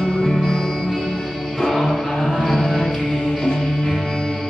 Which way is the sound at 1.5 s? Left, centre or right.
Centre.